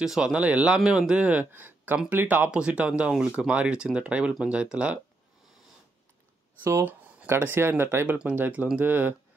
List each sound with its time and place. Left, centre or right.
0.0 s speech: centre
6.6 s speech: right
8.1 s speech: centre